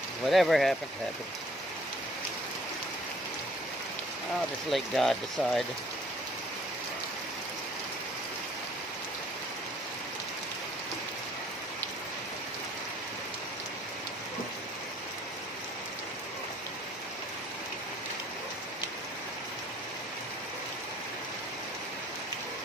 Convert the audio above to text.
Whatever happens, happens. I'll just let God decide.